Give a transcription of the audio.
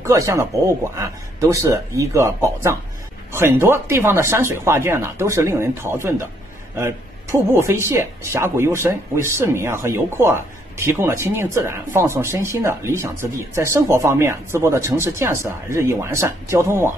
各项的博物馆都是一个宝藏。很多地方的山水画卷呢，都是令人陶醉的。瀑布飞泻，峡谷幽深，为市民啊和游客啊提供了亲近自然、放松身心的理想之地。在生活方面，淄博的城市建设啊日益完善，交通网。